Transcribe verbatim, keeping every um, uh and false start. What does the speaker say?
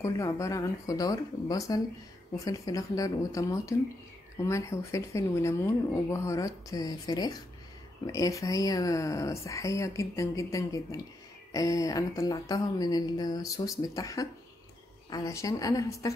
كله عبارة عن خضار، بصل وفلفل أخضر وطماطم وملح وفلفل وليمون وبهارات فراخ، فهي صحية جدا جدا جدا. أنا طلعتها من الصوص بتاعها علشان أنا هستخدم.